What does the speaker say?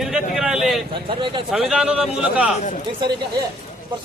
ನಿರ್ಗತಿಕರಲ್ಲಿ ಸಂವಿಧಾನದ ಮೂಲಕ.